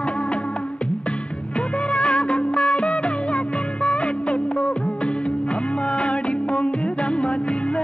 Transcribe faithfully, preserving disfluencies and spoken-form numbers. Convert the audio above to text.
சுகராகம் பாடுதையா செம்பருத்தி பூவு. அம்மாடி பொங்குதம்மா சின்ன.